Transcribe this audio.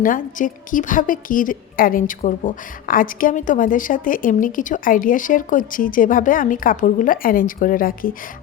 না যে কিভাবে কী অ্যারেঞ্জ করব। আজকে আমি তোমাদের সাথে এমনি কিছু আইডিয়া শেয়ার করছি যেভাবে আমি কাপড়গুলো অ্যারেঞ্জ করে রাখি।